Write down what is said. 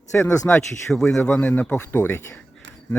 Це не значить, що вони не повторять.